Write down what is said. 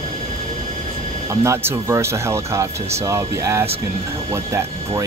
I'm not too versed with helicopters, so I'll be asking what that brake